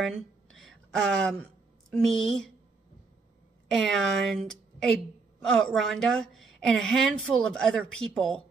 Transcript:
Me, and Rhonda, and a handful of other people.